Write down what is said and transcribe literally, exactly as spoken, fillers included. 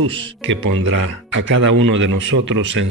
Luz que pondrá a cada uno de nosotros en